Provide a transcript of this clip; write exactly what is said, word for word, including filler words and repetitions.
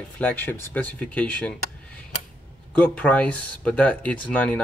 Flagship specification, good price, but that it's ninety-nine.